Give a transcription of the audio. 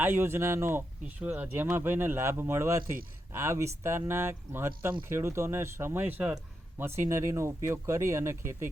આ યોજનાનો ઈશ્વર જેમાભાઈને લાભ મળવાથી આ વિસ્તારના મહત્તમ ખેડૂતોને સમયસર મશીનરીનો ઉપયોગ કરી અને ખેતી.